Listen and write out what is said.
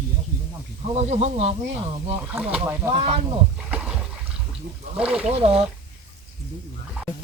เขาว่าจะห้องงอกไม่เหรอบอกเขาบอกว่าบ้านหมด เขาบอกตัวดอก